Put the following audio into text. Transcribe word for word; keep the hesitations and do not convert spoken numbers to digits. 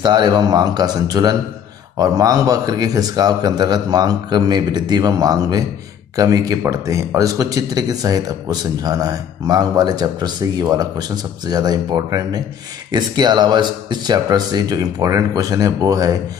विस्तार एवं मांग का संतुलन और मांग वक्र के खिसकाव के अंतर्गत मांग में वृद्धि एवं मांग में कमी के पड़ते हैं और इसको चित्र के सहित आपको समझाना है। मांग वाले चैप्टर से ये वाला क्वेश्चन सबसे ज़्यादा इंपॉर्टेंट है। इसके अलावा इस, इस चैप्टर से जो इम्पोर्टेंट क्वेश्चन है वो है।